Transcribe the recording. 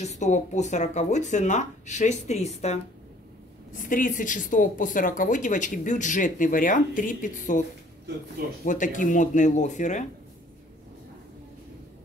По 40 цена 6300. С 36 по 40, девочки, бюджетный вариант 3500. Вот такие модные лоферы.